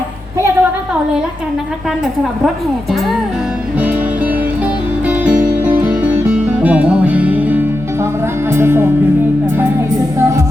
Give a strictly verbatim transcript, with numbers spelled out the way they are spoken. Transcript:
ขยับตัวกันต่อเลยละกันนะคะ ตามแบบฉบับรถแห่จ้า เขาบอกว่าวันนี้ความรักอาจจะส่งถึงแต่ไปไม่ถึง